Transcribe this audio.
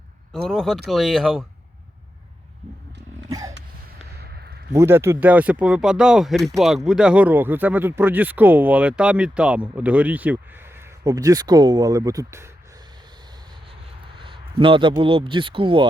Горох отклигав. Буде тут, де ось повипадав ріпак, буде горох. Це ми тут продісковували там і там. От горіхів обдісковували, бо тут треба було обдіскувати.